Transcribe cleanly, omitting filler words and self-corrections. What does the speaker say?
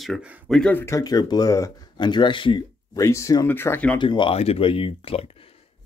When you go for Tokyo Blur and you're actually racing on the track, you're not doing what I did where you like